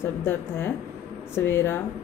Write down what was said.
شبد ارتھ ہے سویرا۔